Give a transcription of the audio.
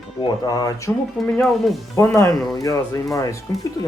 От, а чому поміняв? Ну, банально, я займаюся комп'ютером.